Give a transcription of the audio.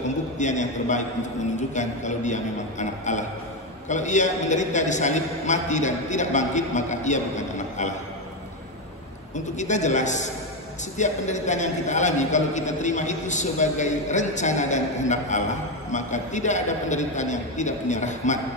Pembuktian yang terbaik untuk menunjukkan kalau dia memang anak Allah. Kalau ia menderita di salib, mati dan tidak bangkit, maka ia bukan anak Allah. Untuk kita jelas, setiap penderitaan yang kita alami, kalau kita terima itu sebagai rencana dan kehendak Allah, maka tidak ada penderitaan yang tidak punya rahmat.